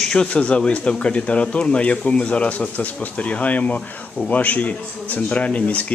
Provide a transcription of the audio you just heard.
Що це за виставка літературна, яку ми зараз оце спостерігаємо у вашій центральній міській